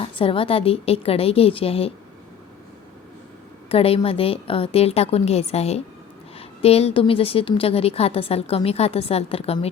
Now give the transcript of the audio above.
सर्वात आधी एक कढई घ्यायची आहे. कढईमध्ये तेल टाकून घ्यायचं आहे. तेल तुम्ही जसे तुमच्या घरी खात असाल, कमी खात असाल तर कमी.